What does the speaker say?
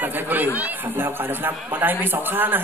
เพชรบุรีแล้วกันนะครับบันไดมีสองข้างนะ